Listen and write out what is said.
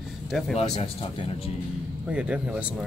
Definitely a lot of guys talked energy. Oh yeah, definitely a lesson learned.